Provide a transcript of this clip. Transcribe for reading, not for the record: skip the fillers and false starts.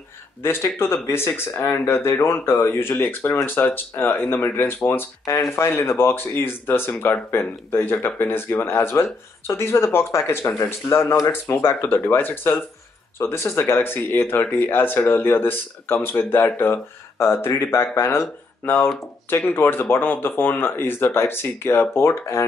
They stick to the basics and they don't usually experiment such in the mid-range phones. And finally in the box is the SIM card pin. The ejector pin is given as well. So these were the box package contents. Now let's move back to the device itself. So this is the Galaxy A30. As said earlier, this comes with that 3D back panel. Now checking towards the bottom of the phone is the Type-C port, and